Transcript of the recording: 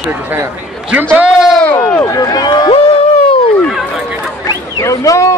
Shake his hand. Jimbo! Woo! No, no!